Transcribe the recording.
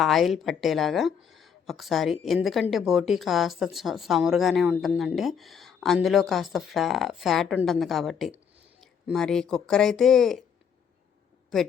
Oil పట్టేలాగా ఒకసారి, ఎందుకంటే బోటి కాస్త సమురుగానే ఉంటుందండి, అందులో కాస్త ఫ్యాట్ ఉంటుంది కాబట్టి. మరి కుక్కర్ అయితే.